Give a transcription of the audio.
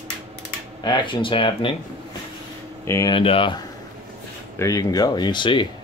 Action's happening, and there you can go. You can see.